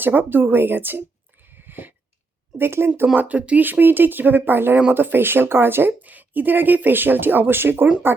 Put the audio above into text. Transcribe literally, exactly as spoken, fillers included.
ভাব দূর হয়ে গেছে। দেখলেন তো মাত্র ত্রিশ মিনিটে কীভাবে পার্লারের মতো ফেসিয়াল করা যায়। ঈদের আগে ফেসিয়ালটি অবশ্যই করুন।